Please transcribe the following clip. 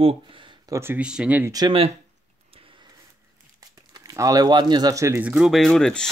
To oczywiście nie liczymy. Ale ładnie zaczęli z grubej rury.